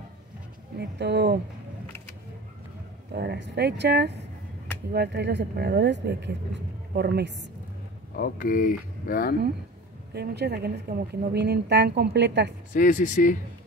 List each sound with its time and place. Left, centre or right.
0.7 s speech: right
3.2 s speech: right
8.2 s speech: left
10.1 s speech: right
12.7 s speech: left